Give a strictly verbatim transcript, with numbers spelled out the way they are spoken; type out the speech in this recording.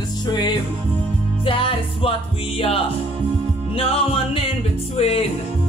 Stream, that is what we are. No one in between.